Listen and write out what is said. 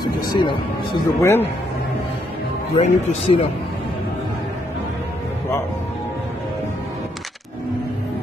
The casino. This is the Wynn. Brand new casino. Wow.